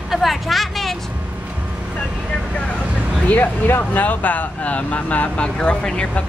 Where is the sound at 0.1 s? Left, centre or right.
Centre.